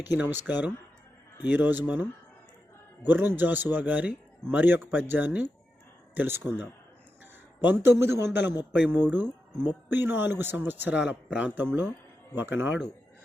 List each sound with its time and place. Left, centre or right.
0.0 s a man's voice: right
3.0 s a man's voice: right
8.9 s a man's voice: right